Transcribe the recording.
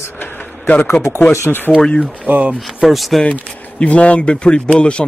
Got a couple questions for you. First thing, you've long been pretty bullish on